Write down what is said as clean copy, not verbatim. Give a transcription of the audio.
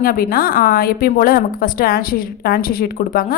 அப்படின்னா எப்பயும் போல் நமக்கு first answer sheet கொடுப்பாங்க.